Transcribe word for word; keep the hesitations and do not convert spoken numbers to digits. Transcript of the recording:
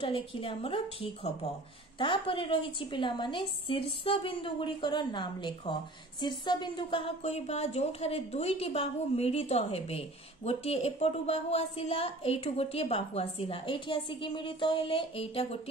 ଲେଖିଲେ ଆମର ଠିକ ହବ। ତାପରେ ରହିଛି ପିଲାମାନେ, ଶୀର୍ଷ ବିନ୍ଦୁ ଗୁଡ଼ିକର ନାମ ଲେଖ। ଶୀର୍ଷ ବିନ୍ଦୁ କାହାକୁ କହିବା? ଯେଉଁଠାରେ ଦୁଇଟି ବାହୁ ମିଳିତ ହେବେ। ଗୋଟିଏ ଏପଟୁ ବାହୁ ଆସିଲା, ଏଇଠୁ ଗୋଟିଏ ବାହୁ ଆସିଲା, ଏଇଠି ଆସିକି ମିଳିତ ହେଲେ, ଏଇଟା ଗୋଟିଏ।